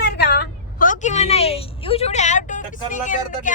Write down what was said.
का? हो किंवा नाही? You should have to. टक्कलला करतात.